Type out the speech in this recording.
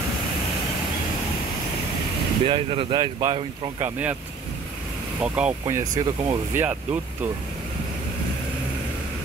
BR-010, bairro Entroncamento, local conhecido como Viaduto.